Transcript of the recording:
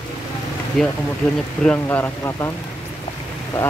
Dia kemudian nyebrang ke arah selatan, ke